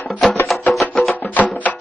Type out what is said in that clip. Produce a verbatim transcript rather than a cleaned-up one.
(no speech)